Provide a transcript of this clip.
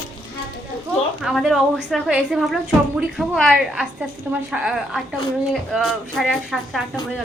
আমাদের অবস্থা দেখো, এসে ভাবলাম চপ মুড়ি খাবো, আর আস্তে আস্তে তোমার 8টা হয়ে, 8:30, 7টা 8টা হয়ে গেল।